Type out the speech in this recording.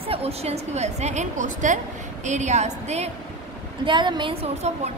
Oceans की वजह से। In coastal areas they are the main source of water.